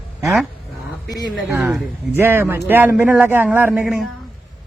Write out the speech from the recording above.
ഏ? ഇജേ മറ്റേ അലമ്പിനുള്ളൊക്കെ ഞങ്ങൾ അറിഞ്ഞേക്കണ്.